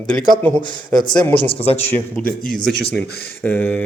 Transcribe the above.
Делікатного. Це, можна сказати, ще буде і зачисним.